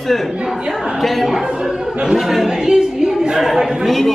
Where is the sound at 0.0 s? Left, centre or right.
Centre.